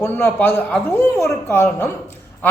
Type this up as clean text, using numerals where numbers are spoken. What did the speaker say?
அதுவும் ஒரு காரணம்.